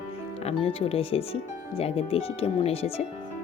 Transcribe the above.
আমিও চলে এসেছি যে আগে দেখি কেমন এসেছে।